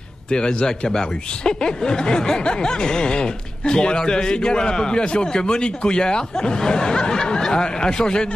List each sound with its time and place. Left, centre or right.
0.3 s speech: centre